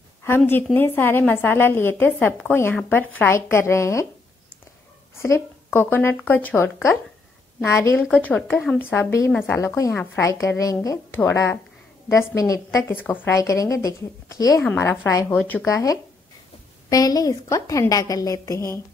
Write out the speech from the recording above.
हम जितने सारे मसाला लिए थे सबको यहाँ पर फ्राई कर रहे हैं। सिर्फ कोकोनट को छोड़कर, नारियल को छोड़कर हम सभी मसालों को यहाँ फ्राई कर रहे हैं। थोड़ा 10 मिनट तक इसको फ्राई करेंगे। देखिए हमारा फ्राई हो चुका है। पहले इसको ठंडा कर लेते हैं।